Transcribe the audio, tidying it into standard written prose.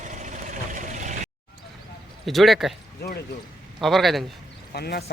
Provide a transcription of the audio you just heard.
ही जोड आहे काय? जोड जोड. ऑफर काय त्यांची? 50.